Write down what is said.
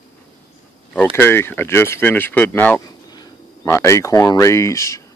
Okay, I just finished putting out my Acorn Rage.